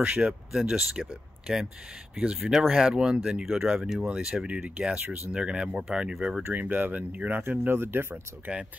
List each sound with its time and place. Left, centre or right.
0.0 s speech: right
0.5 s speech: centre
2.4 s speech: centre
2.7 s speech: centre
4.3 s speech: right
6.4 s speech: right